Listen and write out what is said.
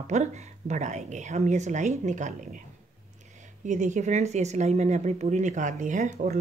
पर बढ़ाएंगे। हम ये सिलाई निकालेंगे। ये देखिए फ्रेंड्स, ये सिलाई मैंने अपनी पूरी निकाल ली है और।